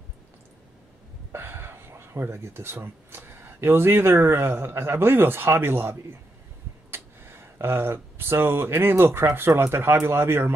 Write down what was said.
Where did I get this from? It was either, I believe it was Hobby Lobby. So any little craft store like that, Hobby Lobby or